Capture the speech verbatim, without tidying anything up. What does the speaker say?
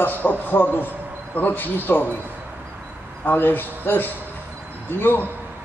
Obchodów rocznicowych, ale też w dniu.